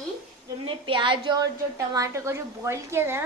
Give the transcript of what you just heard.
जो हमने प्याज और जो टमाटर को जो बॉईल किया था ना।